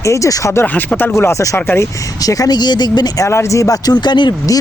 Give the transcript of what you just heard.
এই যে সদর হাসপাতালগুলো আছে সরকারি, সেখানে গিয়ে দেখবেন অ্যালার্জি বা চুলকানির।